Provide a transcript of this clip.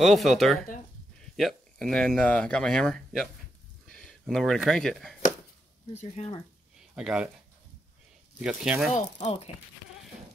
Oil filter. Yep. And then I got my hammer. Yep. And then we're gonna crank it. Where's your hammer? I got it. You got the camera? Oh, okay.